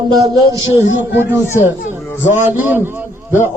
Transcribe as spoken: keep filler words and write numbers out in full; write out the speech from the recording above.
Peygamberler şehri Kudüs'e zalim ve